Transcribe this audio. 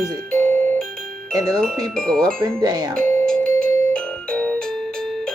And the little people go up and down.